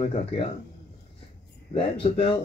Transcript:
מקעקע, ומספר.